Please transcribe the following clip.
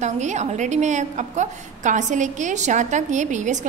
बताऊंगी। ऑलरेडी मैं आपको का से लेके शाह तक ये प्रीवियस।